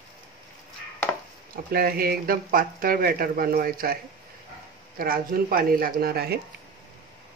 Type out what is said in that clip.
आपल्याला हे एकदम पातळ बॅटर बनवायचं आहे, तर अजून पाणी लागणार आहे.